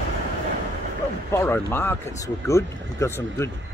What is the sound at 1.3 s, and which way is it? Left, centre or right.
Speech, centre.